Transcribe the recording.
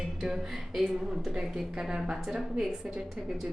একটু এই মুহূর্তটা কেক কাটার, বাচ্চারা খুবই এক্সাইটেড থাকে।